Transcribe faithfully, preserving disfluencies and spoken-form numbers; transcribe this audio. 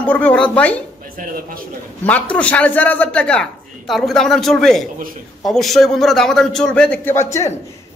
পড়বে ফরহাদ ভাই? মাত্র সাড়ে চার হাজার টাকা। তারপর কি দামাদাম চলবে? অবশ্যই বন্ধুরা দামাদামি চলবে। দেখতে পাচ্ছেন।